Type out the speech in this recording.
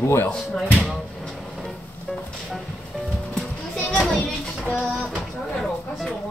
どうや。風船がもいるし。ちゃうやろ、お菓子を。